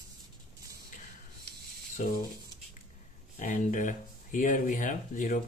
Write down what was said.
So and here we have 0.